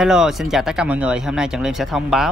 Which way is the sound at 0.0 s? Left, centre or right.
Centre.